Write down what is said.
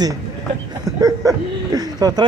So try.